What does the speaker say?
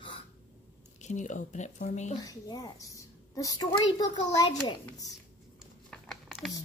Can you open it for me? Yes. The Storybook of Legends.